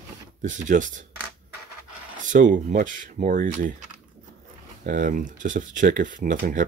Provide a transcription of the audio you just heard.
This is just so much more easy. Just have to check if nothing happened.